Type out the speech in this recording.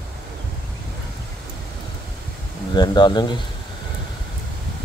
Design डालेंगे।